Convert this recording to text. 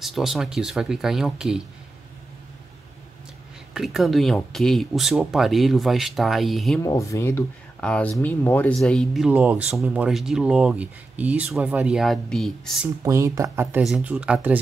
Situação aqui, você vai clicar em OK. Clicando em OK, o seu aparelho vai estar aí removendo as memórias aí de log, são memórias de log, e isso vai variar de 50 a 300